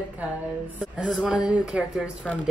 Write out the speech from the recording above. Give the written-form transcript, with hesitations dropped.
Because this is one of the new characters from